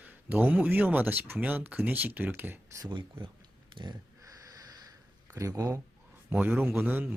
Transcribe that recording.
너무 위험하다 싶으면 그네식도 이렇게 쓰고 있고요. 예. 그리고 뭐 이런 거는.